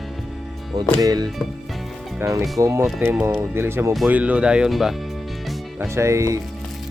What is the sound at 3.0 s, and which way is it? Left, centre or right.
Speech, right.